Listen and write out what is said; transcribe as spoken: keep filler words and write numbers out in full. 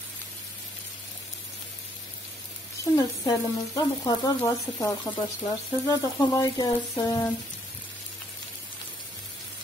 Şinitselimiz de bu kadar basit arkadaşlar. Size de kolay gelsin.